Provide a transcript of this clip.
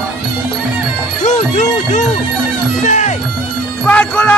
2, 2, 2, 3. Vai.